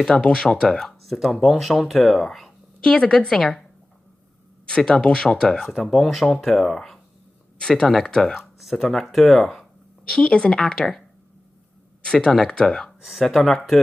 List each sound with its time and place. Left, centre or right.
0.1 s speech: centre
4.6 s speech: centre
5.9 s speech: centre
10.0 s speech: centre
13.0 s speech: centre